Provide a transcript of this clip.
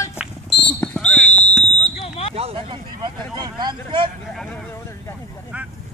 Let's go, Mike. Right there, good. Good. Over there, you got him, you got him.